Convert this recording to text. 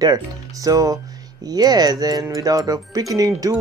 There. So yeah, then without a freaking do,